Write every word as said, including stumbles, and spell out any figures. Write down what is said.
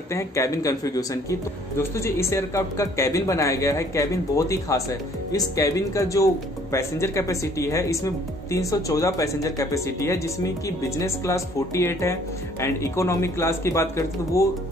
हैं cabin configuration की। तो दोस्तों जो इस एयरक्राफ्ट का कैबिन बनाया गया है, कैबिन बहुत ही खास है। इस कैबिन का जो पैसेंजर कैपेसिटी है इसमें तीन सौ चौदह पैसेंजर कैपेसिटी है, जिसमें कि बिजनेस क्लास अड़तालीस है and economic class की बात करते हैं तो वो।